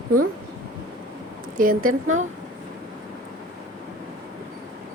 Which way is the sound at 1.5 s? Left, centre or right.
Right.